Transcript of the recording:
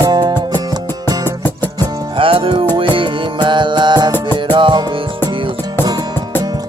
Either way, my life, it always feels perfect.